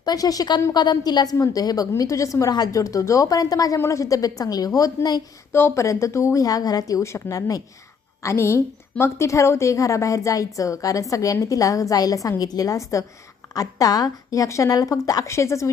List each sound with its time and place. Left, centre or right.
0.0 s a woman's voice: left
1.9 s speech: left
3.8 s speech: left
5.5 s a woman's voice: left